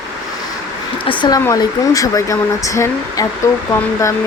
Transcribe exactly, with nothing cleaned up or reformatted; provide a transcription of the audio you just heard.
আসসালামু আলাইকুম, সবাই কেমন আছেন? এত কম দামে।